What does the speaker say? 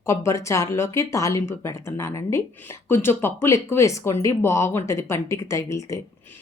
కొబ్బరి చారులోకి తాలింపు పెడుతున్నానండి. కొంచెం పప్పులు ఎక్కువ వేసుకోండి, బాగుంటుంది పంటికి తగిలితే.